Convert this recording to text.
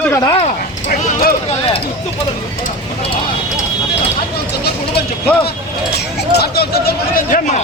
కదా. ఏమ్మా?